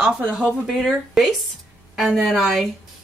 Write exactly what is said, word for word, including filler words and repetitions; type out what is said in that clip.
Off of the Hovabator base, and then I